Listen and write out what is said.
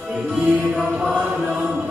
Tingyi rau pa nau.